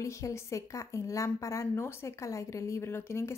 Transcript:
Poligel seca en lámpara, no seca al aire libre, lo tienen que